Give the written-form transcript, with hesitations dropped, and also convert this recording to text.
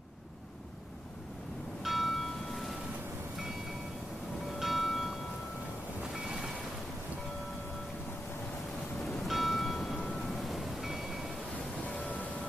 (no speech)